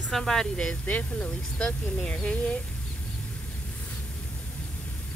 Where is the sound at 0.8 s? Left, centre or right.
Left.